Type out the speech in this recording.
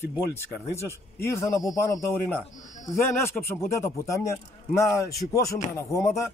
Στην πόλη της Καρδίτσας ήρθαν από πάνω από τα ορεινά. Δεν έσκαψαν ποτέ τα ποτάμια να σηκώσουν τα αναχώματα.